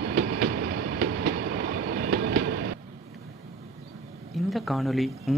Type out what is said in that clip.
இந்த காணொளி.